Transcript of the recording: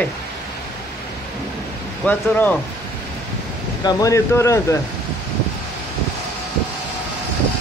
Quatro não. Tá monitorando.